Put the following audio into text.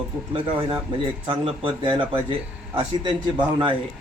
कुठलं का होईना म्हणजे एक चांगलं पद द्यायला पाहिजे अशी त्यांची भावना आहे.